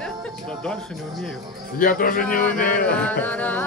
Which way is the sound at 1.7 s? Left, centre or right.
Left.